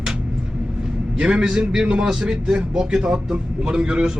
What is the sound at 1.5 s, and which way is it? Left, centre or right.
A man's voice, centre.